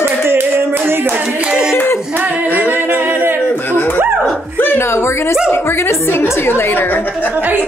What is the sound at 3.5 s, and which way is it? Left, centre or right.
Chuckle, left.